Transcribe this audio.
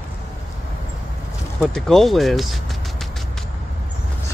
But the goal is